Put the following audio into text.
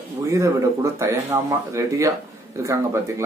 உயிரை விட கூட தயங்காம ரெடியா இருக்காங்க பாத்தீங்களா.